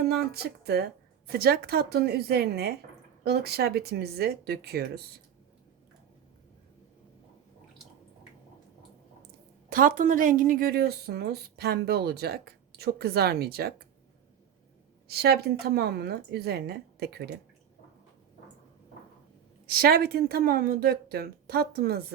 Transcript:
Fırından çıktı. Sıcak tatlının üzerine ılık şerbetimizi döküyoruz. Tatlının rengini görüyorsunuz. Pembe olacak. Çok kızarmayacak. Şerbetin tamamını üzerine dökelim. Şerbetin tamamını döktüm. Tatlımızı